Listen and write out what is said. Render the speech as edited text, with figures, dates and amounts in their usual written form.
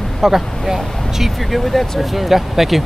Okay. Yeah. Chief, you're good with that, sir? Yes, sir. Yeah, thank you.